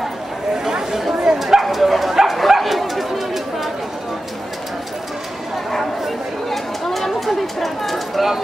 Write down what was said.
Ale já musím být práci.